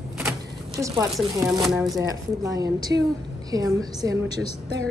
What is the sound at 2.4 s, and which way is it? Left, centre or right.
A woman's voice, centre.